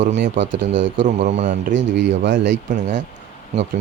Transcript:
பொறுமையாக பார்த்துட்டு இருந்ததுக்கு ரொம்ப ரொம்ப நன்றி. இந்த வீடியோவை லைக் பண்ணுங்கள், உங்கள் ஃப்ரெண்ட்ஸ்.